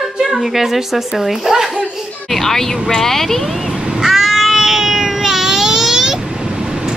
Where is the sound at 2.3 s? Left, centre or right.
Centre.